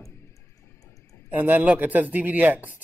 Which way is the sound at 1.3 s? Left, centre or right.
Right.